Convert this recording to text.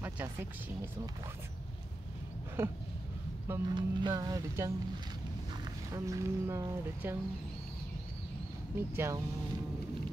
まっちゃんセクシーね、そのポーズ。まんまるちゃん、まんまるちゃん、みちゃん。